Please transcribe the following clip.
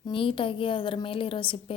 ನೀಟಾಗಿ ಅದರ ಮೇಲಿರೋ ಸಿಪ್ಪೆ.